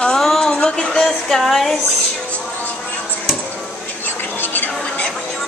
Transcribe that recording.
Oh, look at this, guys.